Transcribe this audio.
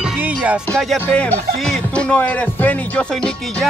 Quillas, cállate MC, tú no eres Feni, yo soy Nicky Jam.